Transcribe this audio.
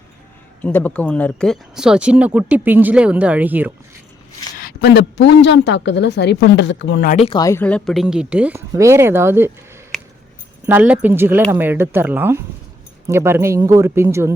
இந்த பக்கம் ஒன்று இருக்குது. ஸோ சின்ன குட்டி பிஞ்சிலே வந்து அழுகிரும். இப்போ இந்த பூஞ்சான் தாக்குதலை சரி பண்ணுறதுக்கு முன்னாடி காய்களை பிடுங்கிட்டு வேறு ஏதாவது நல்ல பிஞ்சுகளை நம்ம எடுத்துடலாம். இங்கே பாருங்கள், இங்கே ஒரு பிஞ்சு வந்து